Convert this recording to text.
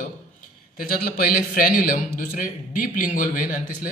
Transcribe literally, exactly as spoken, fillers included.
त्याच्यातलं पहिले फ्रॅन्युलम, दुसरे deep lingual when आणि तिसरे.